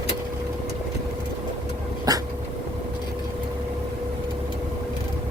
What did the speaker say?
(no speech)